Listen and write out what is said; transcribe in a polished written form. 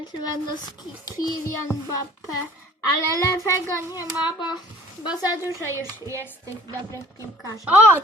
Lewandowski, Kylian Mbappé, ale lewego nie ma, bo za dużo już jest tych dobrych piłkarzy. O,